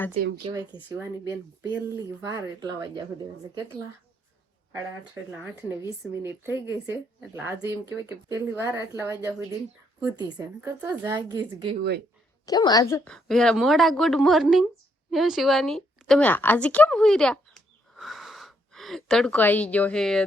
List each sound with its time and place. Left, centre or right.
0.4 s speech: centre
5.3 s speech: centre
10.0 s speech: centre
11.8 s speech: right
12.5 s a woman's voice: centre